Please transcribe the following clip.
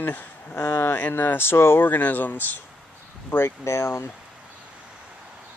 And the soil organisms break down.